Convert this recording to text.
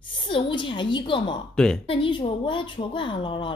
四五千一个吗？对。那你说我还戳惯姥姥。